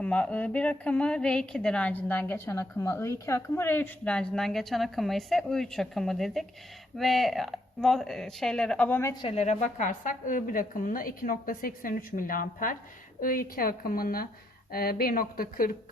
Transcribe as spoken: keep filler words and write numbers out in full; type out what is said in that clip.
I bir akımı, R iki direncinden geçen akıma I iki akımı, R üç direncinden geçen akımı ise I üç akımı dedik. Ve şeylere, avometrelere bakarsak I bir akımını iki nokta seksen üç miliamper, I iki akımını bir nokta kırk.